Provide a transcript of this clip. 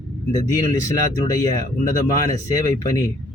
இந்த தீனுல் இஸ்லாத்தினுடைய உன்னதமான சேவை பணி.